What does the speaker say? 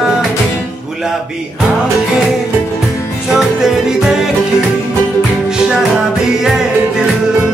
गुलाबी आंखें जो तेरी देखी, शराबी ये दिल।